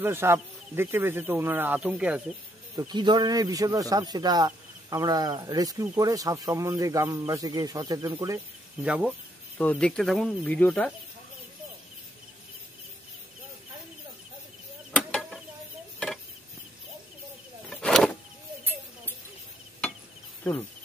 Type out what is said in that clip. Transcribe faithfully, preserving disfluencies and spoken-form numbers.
সাপ দেখতে পেয়েছে, তো ওনারা আতঙ্কে আছে। তো কি ধরনের বিষধর সাপ সেটা আমরা রেস্কিউ করে সাপ সম্বন্ধে গ্রামবাসীকে সচেতন করে যাব। তো দেখতে থাকুন ভিডিওটা। চলুন।